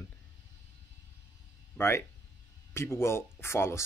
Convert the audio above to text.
Right? People will follow.